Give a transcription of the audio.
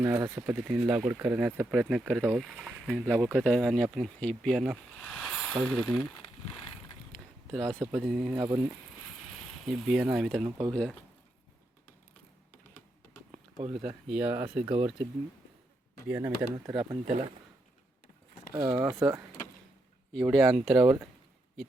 अशा पद्धतीने लागवड करण्याचा प्रयत्न करत आहोत आणि लागवड करत आहे. आणि आपण हे बियाणं पाहू शकता तुम्ही. तर अशा पद्धतीने आपण हे बियाणं आहे मित्रांनो, पाहू शकता या असं गवारचे बियाणं मित्रांनो. तर आपण त्याला असं एवढ्या अंतरावर.